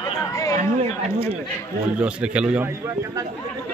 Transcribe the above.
ଫୁଲ୍ ଜୋସ୍‌ରେ ଖେଲୁଛନ୍।